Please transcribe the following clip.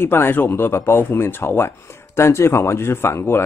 一般来说，我们都会把包覆面朝外，但这款玩具是反过来。